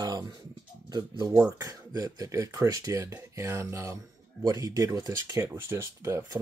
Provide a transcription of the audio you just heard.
The work that Chris did and what he did with this kit was just